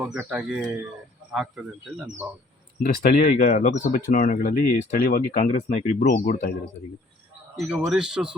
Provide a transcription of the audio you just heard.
ಒಗ್ಗಟ್ಟಾಗಿ ಆಗ್ತದೆ ಅಂತೇಳಿ ನನ್ನ ಭಾವನೆ. ಅಂದರೆ ಸ್ಥಳೀಯ ಈಗ ಲೋಕಸಭೆ ಚುನಾವಣೆಗಳಲ್ಲಿ ಸ್ಥಳೀಯವಾಗಿ ಕಾಂಗ್ರೆಸ್ ನಾಯಕರು ಇಬ್ಬರು ಒಗ್ಗೂಡ್ತಾ ಇದ್ದಾರೆ ಸರ್ ಈಗ. ಈಗ ವರಿಷ್ಠರು.